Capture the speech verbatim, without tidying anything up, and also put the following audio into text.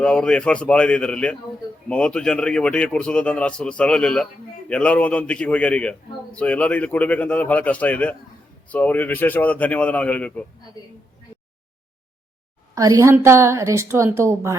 ಅವ್ರದ್ದು ಎಫರ್ಟ್ಸ್ ಭಾಳ ಇದೆ ಇದರಲ್ಲಿ. ಮೂವತ್ತು ಜನರಿಗೆ ಒಟ್ಟಿಗೆ ಕೂರಿಸೋದಂದ್ರೆ ಅಷ್ಟು ಸರಳ ಇಲ್ಲ. ಎಲ್ಲರೂ ಒಂದೊಂದು ದಿಕ್ಕಿಗೆ ಹೋಗ್ಯಾರ ಈಗ. ಸೊ ಎಲ್ಲರೂ ಇಲ್ಲಿ ಕೊಡಬೇಕಂತಂದ್ರೆ ಬಹಳ ಕಷ್ಟ ಇದೆ. ಸೊ ಅವ್ರಿಗೆ ವಿಶೇಷವಾದ ಧನ್ಯವಾದ ನಾವು ಹೇಳಬೇಕು. ಅರಿಹಂತ ರೆಸ್ಟೋ ಅಂತೂ.